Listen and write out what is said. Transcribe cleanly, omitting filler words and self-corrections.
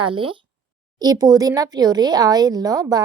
ఈ పుదీనా ప్యూరీ ఆయిల్లో బాగా.